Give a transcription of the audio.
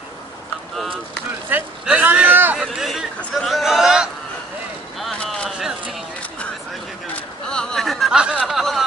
감사합니다. 둘, 셋. 감사합니다. 감사합니다.